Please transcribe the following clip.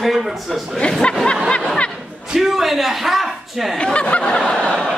Entertainment system. 2.5 Chen.